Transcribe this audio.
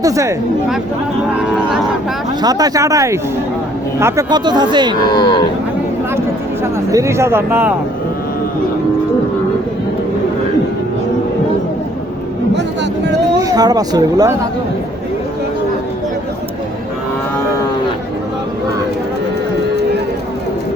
27 28। আপনি কত চাচ্ছেন? 30,000 না? 5.5 এগুলা।